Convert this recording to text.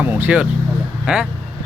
Sure? হ্যাঁ।